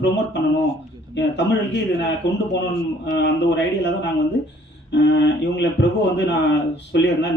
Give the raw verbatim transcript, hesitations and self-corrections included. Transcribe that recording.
Promote பண்ணணும், அஹ் தமிழுக்கு இது நான் கொண்டு போகணும்னு அஹ் அந்த ஒரு ஐடியாவில் தான் நாங்கள் வந்து அஹ் இவங்களை பிரபு வந்து நான் சொல்லியிருந்தேன்.